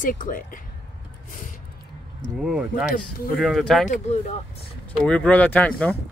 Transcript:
Cichlid. Good, nice. Put it on the tank. With the blue dots. So we brought a tank, no?